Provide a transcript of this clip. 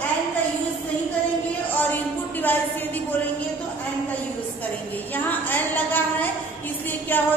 N का use नहीं करेंगे और इनपुट डिवाइस यदि बोलेंगे तो एन का यूज करेंगे। यहाँ एन लगा है इसलिए क्या हो